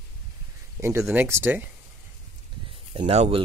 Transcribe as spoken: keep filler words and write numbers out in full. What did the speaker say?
Into the next day, and now we'll